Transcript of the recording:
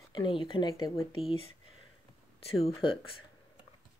And then you connect it with these two hooks.